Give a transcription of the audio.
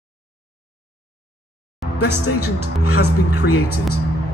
Best Agent has been created.